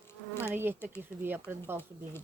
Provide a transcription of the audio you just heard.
У мене є такі собі, я придбав собі.